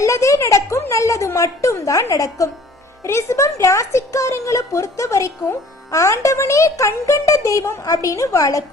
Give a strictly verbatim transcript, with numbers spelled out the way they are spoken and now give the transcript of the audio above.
நல்லதே நடக்கும், நல்லது மட்டும்தான் நடக்கும். ரிஷபம் ராசிக்காரங்களை பொறுத்த வரைக்கும் ஆண்டவனே கண்கண்ட தெய்வம் அப்படின்னு வாழ.